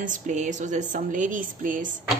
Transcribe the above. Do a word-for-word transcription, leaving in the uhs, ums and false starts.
Place or there's some lady's place.